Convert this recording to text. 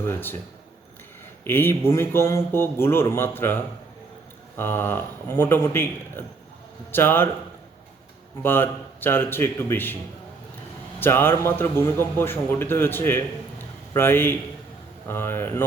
হয়েছে। এই ভূমিকম্পগুলোর মাত্রা মোটামুটি 4 বা 4-এর চেয়ে একটু বেশি। 4 মাত্রা ভূমিকম্প সংঘটিত হয়েছে প্রায়।